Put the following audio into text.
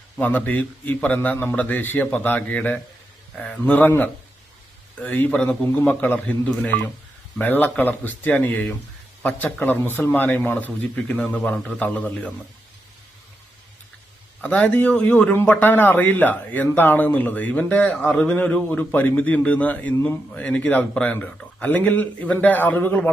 വന്നിട്ട് ഈ പറയുന്ന നമ്മുടെ ദേശീയ പതാകയുടെ നിറങ്ങൾ, ഈ പറയുന്ന കുങ്കുമ കളർ ഹിന്ദുവിനെയും വെള്ളക്കളർ ക്രിസ്ത്യാനിയെയും പച്ചക്കളർ മുസൽമാനെയുമാണ് സൂചിപ്പിക്കുന്നതെന്ന് പറഞ്ഞിട്ടൊരു തള്ളു തള്ളി തന്ന്. അതായത് ഈ ഒരുമ്പട്ടവനെ അറിയില്ല എന്താണ് എന്നുള്ളത്. ഇവന്റെ അറിവിനൊരു പരിമിതി ഉണ്ട് എന്ന് ഇന്നും എനിക്കൊരു അഭിപ്രായമുണ്ട് കേട്ടോ. അല്ലെങ്കിൽ ഇവന്റെ അറിവുകൾ.